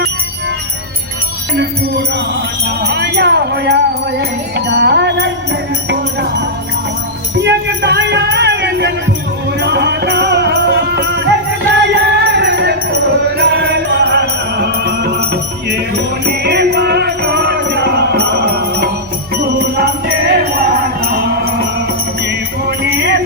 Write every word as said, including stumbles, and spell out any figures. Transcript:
पुराला. या हो या हो एकदा रंजनपुराला. एकदा या रंजनपुराला. एकदा या रंजनपुराला. येऊने बघा गुलाम देवाला. येऊने.